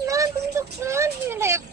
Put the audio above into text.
ना, तुम तो कौन ही ले।